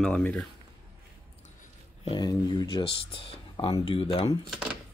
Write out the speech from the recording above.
Millimeter. And you just undo them.